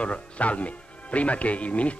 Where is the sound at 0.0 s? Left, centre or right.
Left.